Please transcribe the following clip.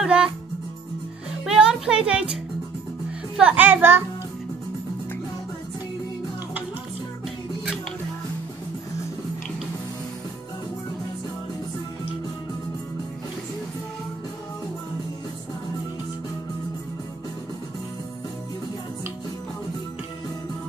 Yoda. We are Playdate forever.